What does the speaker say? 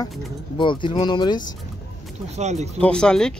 Bo'ldi, telefon nomeringiz? 90lik. 90lik.